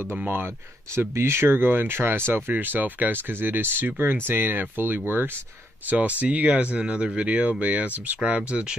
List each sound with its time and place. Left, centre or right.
0.9 s speech: right